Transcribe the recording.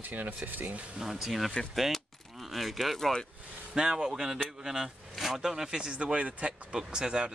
19 and a 15. 19 and a 15. Right, there we go. Right, now what we're going to do, we're going to... Now I don't know if this is the way the textbook says how to